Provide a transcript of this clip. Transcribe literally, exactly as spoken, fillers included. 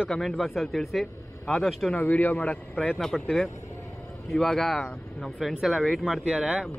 Comment ಬಾಕ್ಸಲ್ಲಿ ತಿಳಿಸಿ. ಆದಷ್ಟು ನಾವು ವೀಡಿಯೋ ಮಾಡೋಕ್ಕೆ ಪ್ರಯತ್ನ ಪಡ್ತೀವಿ. ಇವಾಗ ನಮ್ಮ ಫ್ರೆಂಡ್ಸ್ ಎಲ್ಲ ವೆಯ್ಟ್ ಮಾಡ್ತಿದ್ದಾರೆ.